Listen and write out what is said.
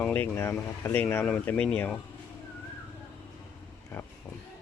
ต้องเร่งน้ำนะครับ ถ้าเร่งน้ำแล้วมันจะไม่เหนียว ครับผม